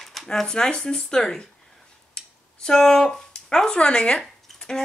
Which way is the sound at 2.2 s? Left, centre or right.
Centre.